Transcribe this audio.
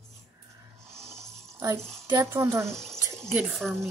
Like, death runs aren't good for me.